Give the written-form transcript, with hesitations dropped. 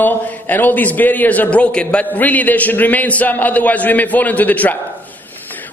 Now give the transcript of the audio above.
And all these barriers are broken. But really there should remain some, otherwise we may fall into the trap.